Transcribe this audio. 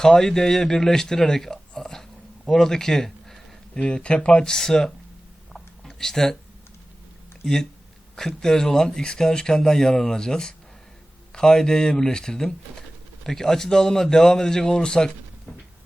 K'yı D'ye birleştirerek oradaki tepe açısı işte 40 derece olan ikizkenar üçgenden yararlanacağız. K'yı D'ye birleştirdim. Peki açı dağılımına devam edecek olursak.